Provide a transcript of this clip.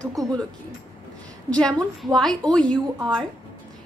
পার্থক্যগুলো কি? যেমন YOUR।